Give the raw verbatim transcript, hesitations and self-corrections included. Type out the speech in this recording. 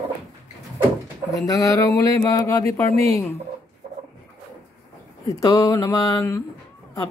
Magandang araw muli mga kabi farming. Ito naman.